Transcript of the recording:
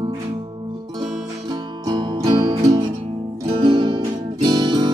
(no speech)